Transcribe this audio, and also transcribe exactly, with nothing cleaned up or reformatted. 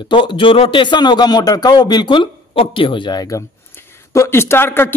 तो जो रोटेशन होगा मोटर का वो बिल्कुल ओके हो जाएगा। तो स्टार का।